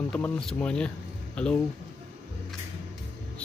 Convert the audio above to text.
Teman-teman semuanya, halo.